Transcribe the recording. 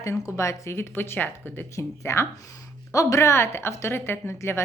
Інкубації від початку до кінця, обрати авторитетну для вас.